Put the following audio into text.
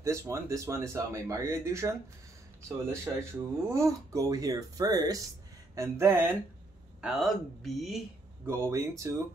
This one is my Mario edition. So let's try to go here first, and then I'll be going to